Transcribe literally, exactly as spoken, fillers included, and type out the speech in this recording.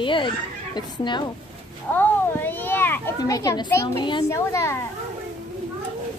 Did. It's snow. Oh yeah, it's like a You're making a baking snowman? soda.